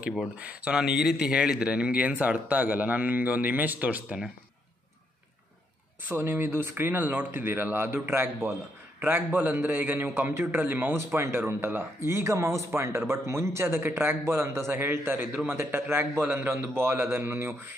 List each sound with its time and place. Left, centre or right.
0.4 s a man's voice: right
0.7 s a man's voice: centre
6.0 s a man's voice: right